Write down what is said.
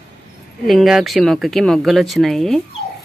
లింగాక్షి మొక్కకి మొగ్గలు వచ్చినాయి.